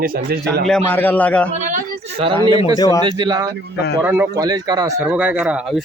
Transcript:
संदेश दिला. चांगल्या मार्गाला लागा. चांगले सरांनी एकच मोठे व्हा. संदेश दिला का पोरांनो, कॉलेज करा, सर्व काय करा, आयुष्य.